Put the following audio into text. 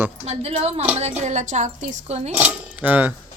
మధ్యలో మా అమ్మ దగ్గర ఇలా చాకు తీసుకొని.